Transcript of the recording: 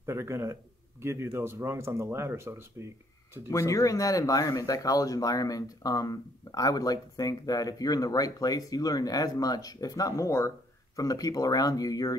that are going to give you those rungs on the ladder, so to speak, to do something. When you're in that environment, that college environment, I would like to think that if you're in the right place, you learn as much, if not more, from the people around you,